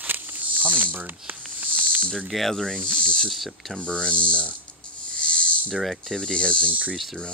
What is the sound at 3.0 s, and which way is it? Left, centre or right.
Insect, left.